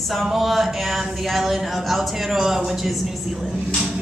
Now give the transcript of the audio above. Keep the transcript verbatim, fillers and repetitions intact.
Samoa, and the island of Aotearoa, which is New Zealand.